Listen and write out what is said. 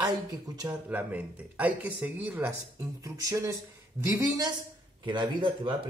Hay que escuchar la mente, hay que seguir las instrucciones divinas que la vida te va a